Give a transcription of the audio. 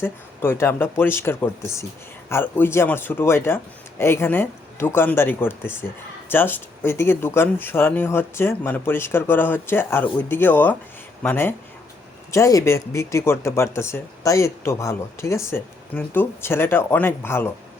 তো এটা আমরা পরিষ্কার করতেছি। আর ওই যে আমার ছোটো ভাইটা এইখানে দোকানদারি করতেছে। জাস্ট ওইদিকে দোকান সরানি হচ্ছে, মানে পরিষ্কার করা হচ্ছে। আর ওইদিকে ও মানে যাই বিক্রি করতে পারতেছে, তাই তো ভালো, ঠিক আছে। কিন্তু ছেলেটা অনেক ভালো।